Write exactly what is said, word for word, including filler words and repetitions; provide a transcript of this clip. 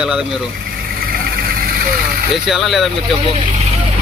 కదా మీరు వేసేయాలా లేదా మీరు చెప్పు.